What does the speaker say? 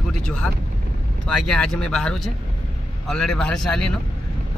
କୋଟି ଜୁହାର। ତ ଆଜ୍ଞା, ଆଜି ମୁଇଁ ବାହାରୁଛେ, ଅଲରେଡ଼ି ବାହାରି ସାରିଲିନ।